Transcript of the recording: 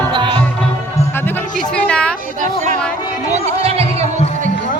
এতক্ষণ কিছুই না পূজার সময়। মন্দিরটা।